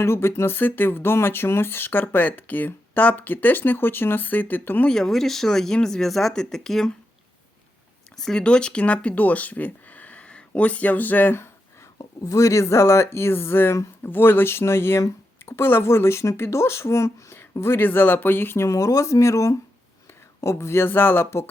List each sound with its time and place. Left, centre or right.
0.0 s speech: left
4.9 s speech: centre
8.1 s speech: centre; by 11.3 s left
12.4 s speech: left
18.6 s speech: left
20.4 s speech: left